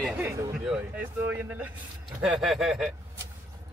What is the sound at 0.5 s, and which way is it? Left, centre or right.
Speech, centre.